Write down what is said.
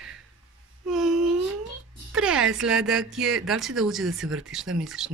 Presladak je. Da li će da uđe da se vrti? Šta misliš?